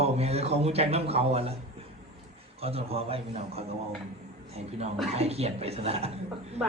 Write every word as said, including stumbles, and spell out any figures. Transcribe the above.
แม่เลยของรู้จักน้ำเขาอะละ ขอโทษขอไว้พี่น้องขอก็ว่า ให้พี่น้องให้เครียดไปซะละ บัก